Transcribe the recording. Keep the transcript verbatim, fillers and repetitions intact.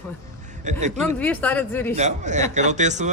Aqui... Não devia estar a dizer isto. Não, é, cada um tem a sua.